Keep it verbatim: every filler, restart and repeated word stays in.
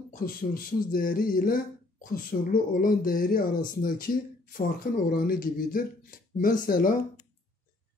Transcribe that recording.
Kusursuz değeri ile kusurlu olan değeri arasındaki farkın oranı gibidir. Mesela.